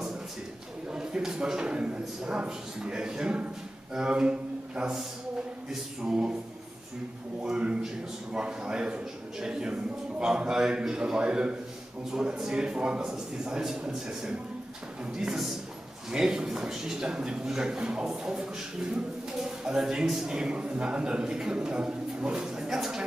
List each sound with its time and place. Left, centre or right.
0.8 s a man's voice: centre
6.0 s a man's voice: centre
7.4 s a man's voice: centre